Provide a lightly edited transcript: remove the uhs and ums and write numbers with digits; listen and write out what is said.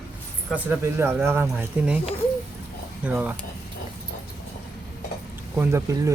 कसलं पिल्लू आपल्याला काय माहिती नाही. हे बघा, कोणतं पिल्लू.